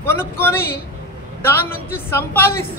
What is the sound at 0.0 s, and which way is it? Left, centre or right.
A woman's voice, centre.